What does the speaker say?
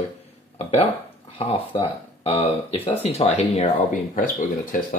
About half that. If that's the entire heating area, I'll be impressed, but we're going to test that.